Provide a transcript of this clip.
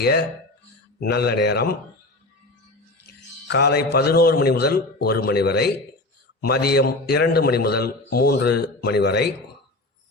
நல்ல நேரம் காலை 11 மணி முதல் 1 மணி வரை, மதியம் 2 மணி முதல் 3 மணி வரை.